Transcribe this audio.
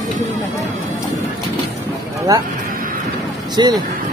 Wala. Sini.